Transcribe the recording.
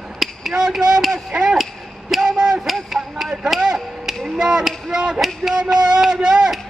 明星まして、京前三階か、みんな別の天上ので。